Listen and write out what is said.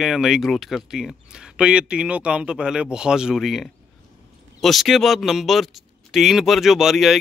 या नई ग्रोथ करती हैं। तो ये तीनों काम तो पहले बहुत ज़रूरी हैं। उसके बाद नंबर 3 पर जो बारी आएगी।